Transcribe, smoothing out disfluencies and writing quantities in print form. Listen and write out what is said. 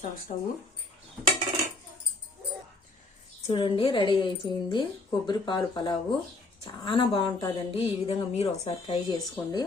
Stove చూడండి, ready అయిపోయింది కొబ్బరి పాలు పలావు. చాలా బాగుంటుందండి. ఈ విధంగా మీరు ఒకసారి ట్రై చేసుకోండి.